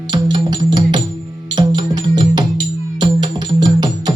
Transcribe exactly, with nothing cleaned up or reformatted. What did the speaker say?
(no speech)